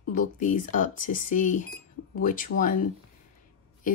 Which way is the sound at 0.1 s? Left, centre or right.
Left.